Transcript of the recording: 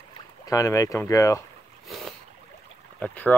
Kind of make them go across.